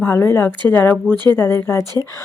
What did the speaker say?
ভালোই লাগছে যারা বুঝে তাদের কাছে।